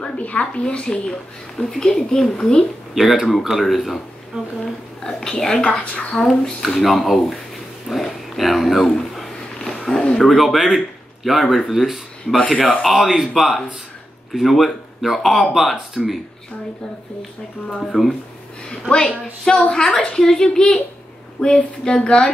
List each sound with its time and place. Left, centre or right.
0.0 s a woman's voice: left; by 2.6 s centre
2.9 s speech: centre
4.6 s speech: centre
5.6 s a woman's voice: left
6.1 s a woman's voice: centre
9.6 s roaring cats: centre
10.1 s speech: centre
12.4 s a woman's voice: left
12.8 s speech: centre
17.9 s a woman's voice: centre